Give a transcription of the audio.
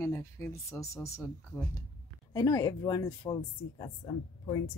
And I feel so, so, so good. I know everyone falls sick at some point.